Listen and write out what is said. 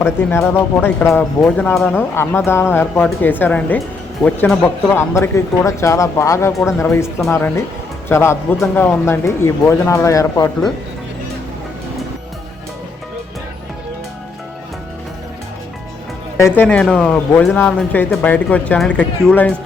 ప్రతి నెలలో కూడా ఇక్కడ భోజనాలను అన్నదానం ఏర్పాటు చేశారండి. వచ్చిన భక్తులు అందరికీ కూడా చాలా బాగా కూడా నిర్వహిస్తున్నారండి. చాలా అద్భుతంగా ఉందండి ఈ భోజనాల ఏర్పాట్లు. అయితే నేను భోజనాల నుంచి అయితే బయటకు వచ్చాను. ఇక్కడ క్యూ లైన్స్.